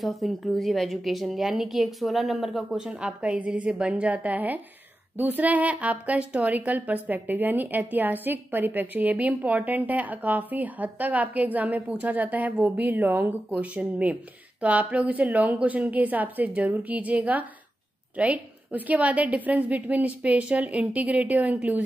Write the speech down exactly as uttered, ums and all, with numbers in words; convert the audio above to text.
Of inclusive education, यानी कि एक सोलह नंबर का क्वेश्चन आपका इजीली से बन जाता है। दूसरा है आपका हिस्टोरिकल पर्सपेक्टिव, यानी ऐतिहासिक परिप्रेक्ष्य, ये भी इंपॉर्टेंट है, काफ़ी हद तक आपके एग्जाम में पूछा जाता है, वो भी लॉन्ग क्वेश्चन में, तो आप लोग इसे लॉन्ग क्वेश्चन के हिसाब से जरूर कीजिएगा, राइट। उसके बाद है difference between special, integrative और इंक्लूसिव।